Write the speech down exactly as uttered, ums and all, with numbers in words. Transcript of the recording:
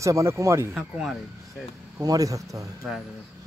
আচ্ছা, মানে কুমারী। হ্যাঁ, কুমারী। কুমারী থাকতে হবে। ব্যাস, ব্যাস।